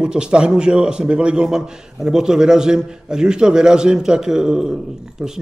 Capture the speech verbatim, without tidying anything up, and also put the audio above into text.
Buď to stáhnu, že jo, já jsem bývalý golman, anebo to vyrazím. A když už to vyrazím, tak prosím.